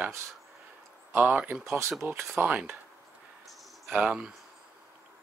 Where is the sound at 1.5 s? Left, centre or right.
Centre.